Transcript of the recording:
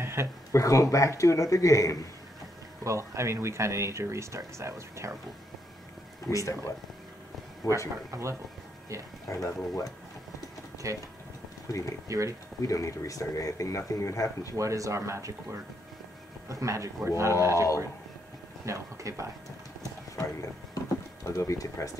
We're going back to another game. Well, I mean, we kind of need to restart because that was terrible. Restart what? What you mean? Our level. Yeah. Our level what? Okay. What do you mean? You ready? We don't need to restart anything. Nothing even happened. What is our magic word? A magic word, not a magic word. No, okay, bye. Fine then. I'll go be depressed.